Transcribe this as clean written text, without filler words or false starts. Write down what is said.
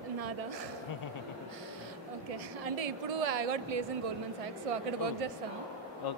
నాదా? ఓకే, అంటే ఇప్పుడు I got placed in Goldman Sachs, so అక్కడ వర్క్ చేస్తాను.